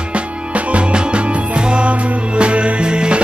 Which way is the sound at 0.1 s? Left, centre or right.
Right.